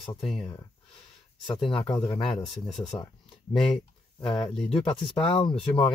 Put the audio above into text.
Certain encadrement, là, c'est nécessaire. Mais les deux parties se parlent. M. Morin.